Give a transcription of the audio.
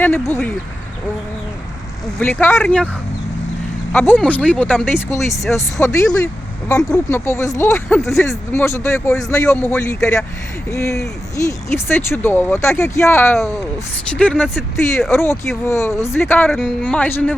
Не були в лікарнях, або, можливо, там десь колись сходили, вам крупно повезло, десь, може, до якогось знайомого лікаря, і все чудово. Так як я з 14 років з лікарень майже не